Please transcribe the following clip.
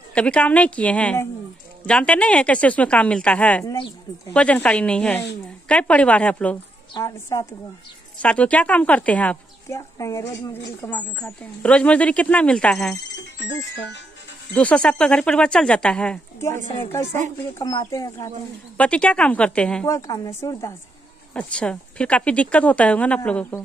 कभी काम नहीं किए हैं? नहीं। जानते नहीं है कैसे उसमें काम मिलता है? नहीं जानते। कोई जानकारी नहीं है। नहीं है। कई परिवार है आप लोग? 8-7 गो। 7 गो। क्या काम करते हैं आप? क्या करेंगे, रोज मजदूरी कमा के खाते हैं। रोज मजदूरी कितना मिलता है? 200। 200 से आपका घर परिवार चल जाता है? क्या करें, कैसे कमाते हैं खाते हैं। पति क्या काम करते हैं? कोई काम नहीं, सूरदास। अच्छा, फिर काफी दिक्कत होता है होगा ना आप लोगों को?